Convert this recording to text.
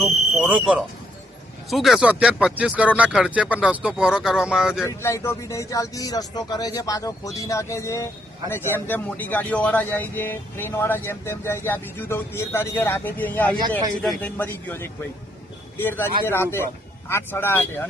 પહોળો કરો. શું કહેશો, અત્યારે 25 કરોડના ખર્ચે પણ રસ્તો પહોળો કરવામાં આવ્યો છે? સ્ટ્રીટ લાઇટો બી નહીં ચાલતી, રસ્તો કરે છે પાછો ખોદી નાખે છે અને જેમ તેમ મોટી ગાડીઓ વાળા જાય છે, ટ્રેન વાળા જેમ તેમ જાય છે. આ બીજું તો 13 તારીખે રાતે બી અહીંયા આવી રીતે એક્સિડન્ટ થઈને મરી ગયો છે એક ભાઈ, 13 તારીખે રાતે 8, 8:30.